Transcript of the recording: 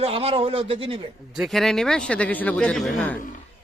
আমারও হলেও দেখে নিবে। যেখানে নেবে সে দেখে শুনে বুঝে নেবে। হ্যাঁ।